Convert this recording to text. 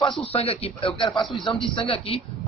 Faça o sangue aqui, eu quero fazer o exame de sangue aqui.